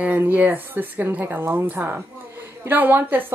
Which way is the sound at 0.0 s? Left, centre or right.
Right.